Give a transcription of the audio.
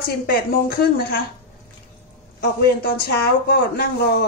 ซีน8:30นะคะ ออกเวรตอนเช้าก็นั่งรอ